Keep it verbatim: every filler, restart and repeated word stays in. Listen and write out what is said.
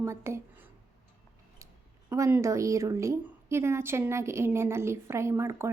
ಮತ್ತು ಒಂದು ಈರುಳ್ಳಿ. ಇದನ್ನು ಚೆನ್ನಾಗಿ ಎಣ್ಣೆಯಲ್ಲಿ ಫ್ರೈ ಮಾಡ್ಕೊಳ್ಳೋಣ.